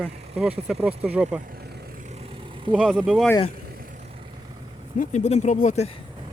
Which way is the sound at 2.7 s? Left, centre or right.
Centre.